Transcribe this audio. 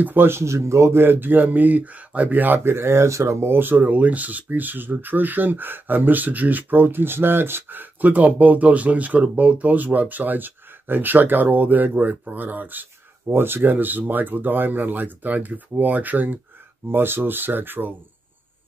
Questions, you can go there, DM me. I'd be happy to answer them. Also, the links to Species Nutrition and Mr. G's Protein Snacks. Click on both those links, go to both those websites, and check out all their great products. Once again, this is Michael Diamond. I'd like to thank you for watching Muscle Central.